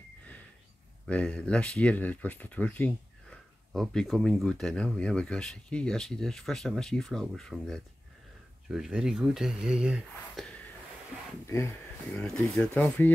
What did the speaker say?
Well, last year it was not working. Hope they coming good now, yeah, because I see that's first time I see flowers from that. So it's very good, eh? Yeah. Yeah, you're gonna take that off here.